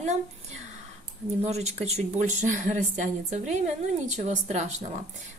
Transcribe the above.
Немножечко чуть больше растянется время, но ничего страшного.